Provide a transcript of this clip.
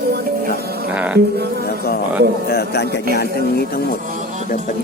ครับ นะฮะ แล้วก็การจัดงานทั้งนี้ทั้งหมดจะเป็น